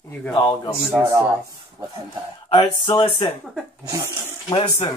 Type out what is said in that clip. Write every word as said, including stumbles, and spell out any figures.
You go. I'll go. Start off with hentai. All right, so listen. Listen.